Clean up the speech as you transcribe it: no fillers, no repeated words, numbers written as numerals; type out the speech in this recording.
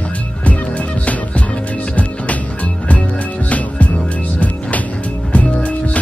Relax yourself, girl, please settle in. Relax yourself, girl, please settle in. Relax yourself.